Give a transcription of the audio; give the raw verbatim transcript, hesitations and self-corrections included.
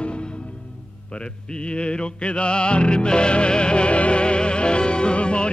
Prefiero quedarme.